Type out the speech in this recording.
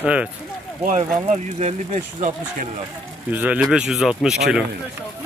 Evet. Bu hayvanlar 155-160 gelir abi. 155-160 kilo. Aynen öyle.